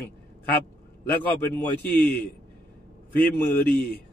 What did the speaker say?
ครับ แล้วก็เป็นมวยที่ ฝีมือดี